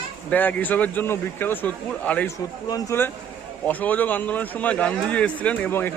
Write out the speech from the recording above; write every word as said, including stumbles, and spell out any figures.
Bag এইসবের জন্য বিখ্যাত সোদপুর। আর এই সোদপুর অঞ্চলে অসহযোগ আন্দোলনের সময় গান্ধীজি এসেছিলেন এবং এখানে।